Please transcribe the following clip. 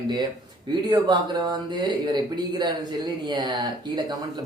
Video பார்க்குற வந்து இவர் எப்படி இருக்கிறாருன்னு சொல்லி நீ கீழே கமெண்ட்ல.